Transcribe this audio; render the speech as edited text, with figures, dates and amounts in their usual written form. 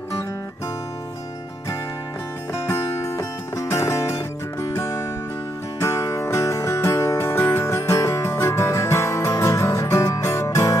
(no speech)